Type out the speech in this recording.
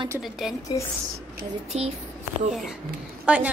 To the dentist. The teeth. Yeah. Alright, now.